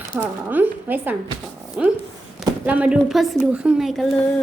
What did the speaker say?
ของไว้สั่งของ เรามาดูพัสดุข้างในกันเล